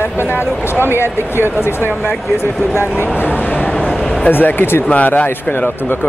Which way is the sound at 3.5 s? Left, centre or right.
Left.